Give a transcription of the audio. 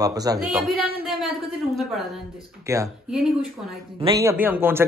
वापस रख देता हूँ। नहीं, अभी रहने दे, मैं तो कहती रूम में पड़ा रहने दे इसको। क्या? ये नहीं खुश्क होना इतनी। नहीं, अभी हम कौन सा।